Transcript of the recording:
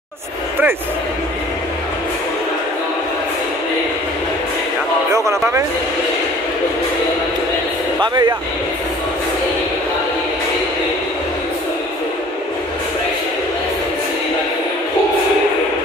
Tres. Ya. Luego con la Pame. Pame, ya.